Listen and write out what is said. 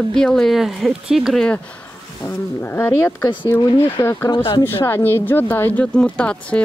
Белые тигры редкость, и у них кровосмешание идет, да, идет мутация.